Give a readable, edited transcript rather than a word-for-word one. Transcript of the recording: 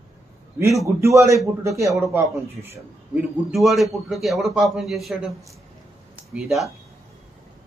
వీడు గుడ్డివాడై పుట్టుటకు ఎవడు పాపం చేశాడు? వీడు గుడ్డివాడై పుట్టుటకు ఎవడు పాపం చేశాడు? వీడా?